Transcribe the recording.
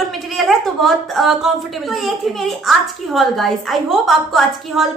Material है तो बहुत कंफर्टेबल। तो ये थी मेरी आज की hall guys. I hope आपको आज की हॉल।